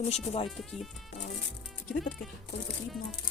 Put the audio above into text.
Тому що бувають такі випадки, коли потрібно.